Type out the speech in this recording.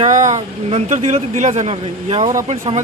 नंतर दिलं तर दिला जाणार नाही. यावर आपण समाधान.